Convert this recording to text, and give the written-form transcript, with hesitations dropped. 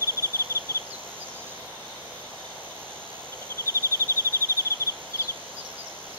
(no speech)